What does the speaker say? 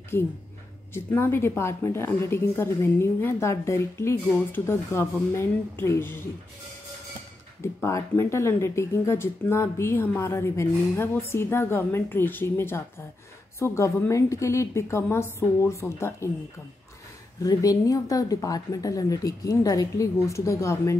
जितना भी departmental undertaking का रेवेन्यू है, that directly goes to the government treasury. Departmental undertaking का जितना भी हमारा रेवेन्यू है, वो सीधा गवर्नमेंट ट्रेजरी में जाता है। सो गवर्नमेंट के लिए it become a source of the income. Revenue of the departmental undertaking directly goes to the government.